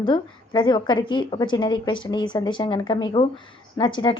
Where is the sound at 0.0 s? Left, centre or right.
Centre.